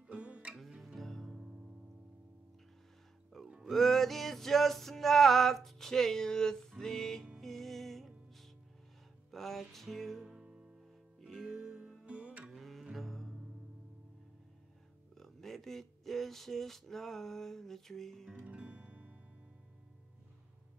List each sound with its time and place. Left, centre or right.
0.1 s music: right
0.7 s music: centre
1.0 s music: centre
1.3 s music: centre
3.6 s music: centre
10.2 s music: centre
11.1 s music: centre
12.1 s music: right
12.5 s music: centre
15.1 s speech: centre
18.4 s music: right